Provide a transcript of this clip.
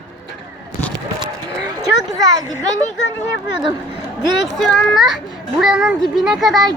Çok güzeldi. Ben ilk önce şey yapıyordum. Direksiyonla buranın dibine kadar.